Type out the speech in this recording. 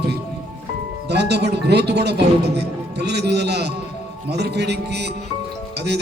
దాంతోపాటు గ్రోత్ కూడా బాగుంటుంది. పిల్లల ఎదుగుదల మదర్ ఫీడింగ్కి అదే.